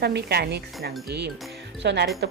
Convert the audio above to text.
Sa mechanics ng game. So, narito.